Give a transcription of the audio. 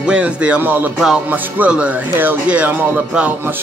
Wednesday, I'm all about my Skrilla. Hell yeah, I'm all about my